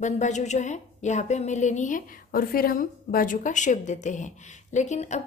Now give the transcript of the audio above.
बंद बाजू जो है यहाँ पे हमें लेनी है और फिर हम बाजू का शेप देते हैं। लेकिन अब